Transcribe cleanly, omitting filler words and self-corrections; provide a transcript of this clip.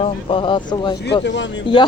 Вам багато. Світи вам і Я.